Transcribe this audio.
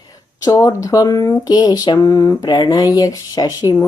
चोर्ध्वं केशं प्रणय।